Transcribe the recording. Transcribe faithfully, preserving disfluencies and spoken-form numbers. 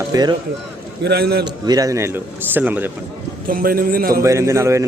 పేరు? Veeranjaneyulu. Veeranjaneyulu. Cell number చెప్పండి. తొంభై ఎనిమిది. తొంభై ఎనిమిది నలభై ఎనిమిది.